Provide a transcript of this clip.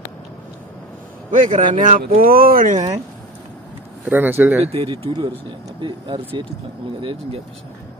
Wih, kerennya apa nih? Keren hasilnya. Dari dulu harusnya, tapi harus diedit, Pak. Kalau nggak diedit nggak bisa.